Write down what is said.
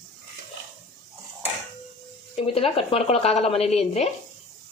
ನಿಮ್ಗೆ ಈ ಥರ ಕಟ್ ಮಾಡ್ಕೊಳಕ್ಕಾಗಲ್ಲ ಮನೇಲಿ ಅಂದರೆ.